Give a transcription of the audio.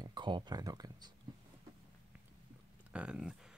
Core plant tokens. And